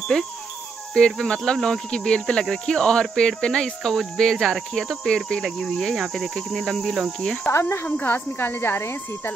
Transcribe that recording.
पेड़ पे मतलब लौकी की बेल पे लग रखी है और पेड़ पे ना इसका वो बेल जा रखी है, तो पेड़ पे ही लगी हुई है। यहाँ पे देखो कितनी लंबी लौकी है। तो अब ना हम घास निकालने जा रहे हैं शीतल।